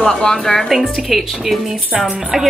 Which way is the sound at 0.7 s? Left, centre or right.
Centre.